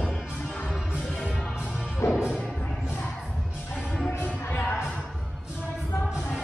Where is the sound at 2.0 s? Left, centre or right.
Left.